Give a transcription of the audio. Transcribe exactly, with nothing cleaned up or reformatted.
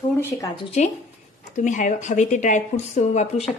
थोडेसे काजूचे, तुम्ही हवे ते ड्रायफ्रूट्स वापरू शकता.